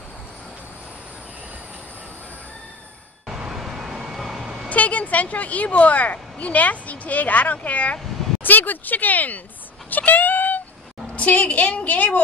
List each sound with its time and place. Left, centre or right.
3.3 s vehicle: centre
4.6 s speech: left
9.8 s a sound: left
11.1 s a woman's voice: left